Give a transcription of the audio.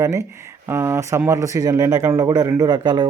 కానీ సమ్మర్లో సీజన్లో ఎండాకాలంలో కూడా రెండు రకాల.